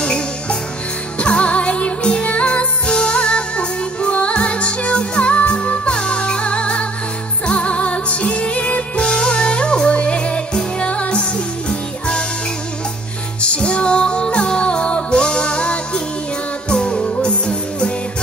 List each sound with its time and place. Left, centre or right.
0.0 s music: left
13.4 s music: left